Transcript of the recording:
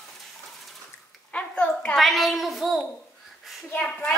Heb ik ook. Bijna helemaal vol. Ja, bijna.